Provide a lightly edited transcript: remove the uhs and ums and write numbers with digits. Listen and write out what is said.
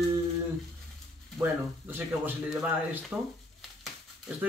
Bueno, no sé cómo se le llama esto. Esto.